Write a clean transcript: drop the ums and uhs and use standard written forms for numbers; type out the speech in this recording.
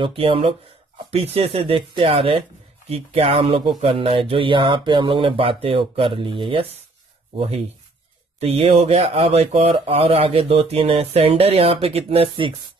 जो कि हम लोग पीछे से देखते आ रहे हैं कि क्या हम लोग को करना है, जो यहाँ पे हम लोग ने बातें कर ली है, यस वही। तो ये हो गया। अब एक और आगे 2-3 है। सेंडर यहाँ पे कितने, 6।